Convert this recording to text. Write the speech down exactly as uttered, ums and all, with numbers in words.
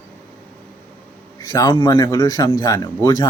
সাম মানে হলো সমঝানো, বোঝানো।